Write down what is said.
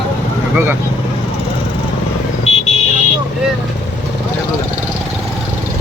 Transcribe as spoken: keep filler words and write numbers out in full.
हे बघा, हे बघा.